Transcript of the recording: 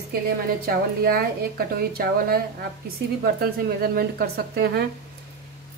इसके लिए मैंने चावल लिया है, एक कटोरी चावल है। आप किसी भी बर्तन से मेज़रमेंट कर सकते हैं।